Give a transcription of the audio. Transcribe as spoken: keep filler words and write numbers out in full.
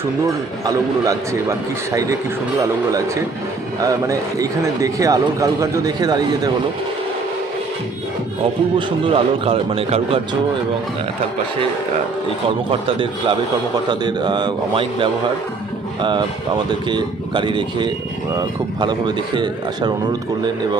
সুন্দর আলোগুলো লাগছে বা কি সাইডে কি সুন্দর আলোগুলো লাগছে, মানে এইখানে দেখে আলোর কারুকার্য দেখে দাঁড়িয়ে যেতে হলো। অপূর্ব সুন্দর আলোর মানে কারুকার্য এবং তার পাশে এই কর্মকর্তাদের, ক্লাবের কর্মকর্তাদের অমায়িক ব্যবহার, আমাদেরকে গাড়ি রেখে খুব ভালোভাবে দেখে আসার অনুরোধ করলেন এবং।